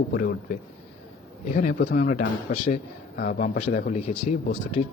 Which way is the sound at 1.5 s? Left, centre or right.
Left.